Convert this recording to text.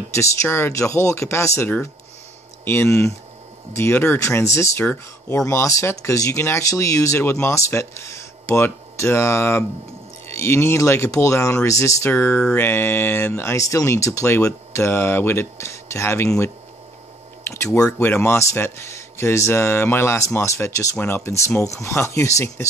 Discharge a whole capacitor in the other transistor or MOSFET, because you can actually use it with MOSFET, but you need like a pull down resistor, and I still need to play with it to work with a MOSFET, because my last MOSFET just went up in smoke while using this.